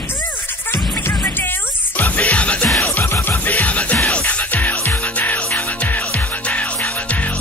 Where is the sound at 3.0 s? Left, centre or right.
Left.